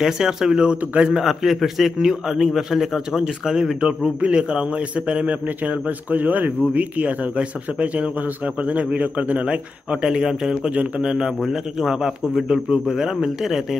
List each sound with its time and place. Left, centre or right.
0.0 s a man's voice: centre
1.2 s a man's voice: centre
4.2 s a man's voice: right
10.0 s a man's voice: centre
10.7 s a man's voice: right
11.1 s a man's voice: centre